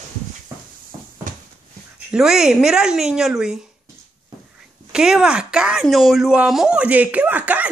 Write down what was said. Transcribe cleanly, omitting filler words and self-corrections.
Luis, mira al niño, Luis. Qué bacano, lo amo, oye, qué bacano.